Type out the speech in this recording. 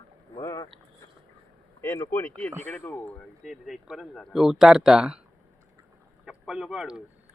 मग ए नको निखिल, तिकडे तू इथे इथपर्यंत झाला. ह्यो उतारता. चप्पल नको काढू.